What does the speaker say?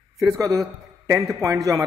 फिर इसके बाद दोस्तों 10th point जो हमारा।